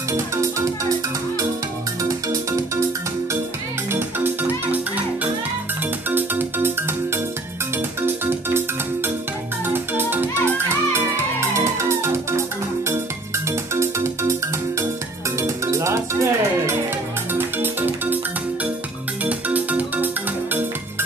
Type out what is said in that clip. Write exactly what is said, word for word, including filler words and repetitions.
Last step.